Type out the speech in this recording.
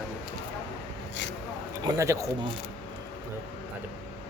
มันน่าจะคม นะครับอาจจะ